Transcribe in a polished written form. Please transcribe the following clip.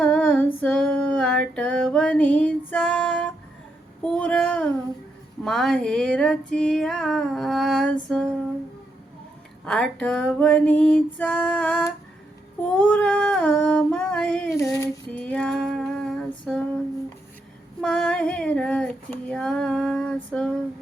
आठवणीचा पूर माहेरची आस, आठवणीचा पूर माहेरची आस, माहेरची आस.